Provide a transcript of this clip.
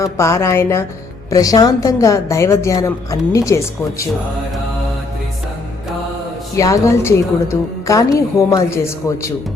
పారాయణ, ప్రశాంతంగా దైవధ్యానం అన్నీ చేసుకోవచ్చు. యాగాలు చేయకూడదు, కానీ హోమాలు చేసుకోవచ్చు.